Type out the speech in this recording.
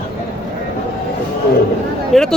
এটা তো।